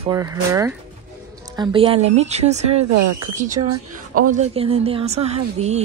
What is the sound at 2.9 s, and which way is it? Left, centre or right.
Speech, right.